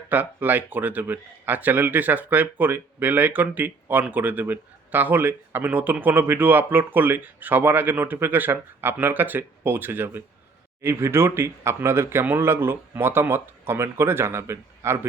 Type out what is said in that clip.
একটা লাইক করে দেবেন আর চ্যানেলটি সাবস্ক্রাইব করে বেল আইকনটি অন করে দেবেন। তাহলে আমি নতুন কোনো ভিডিও আপলোড করলেই সবার আগে নোটিফিকেশান আপনার কাছে পৌঁছে যাবে। এই ভিডিওটি আপনাদের কেমন লাগলো মতামত কমেন্ট করে জানাবেন। আর।